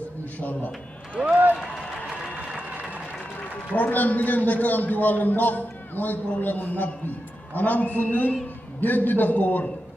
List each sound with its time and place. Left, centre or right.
0.4 s a man's voice: left
1.2 s run: right
3.7 s a man's voice: left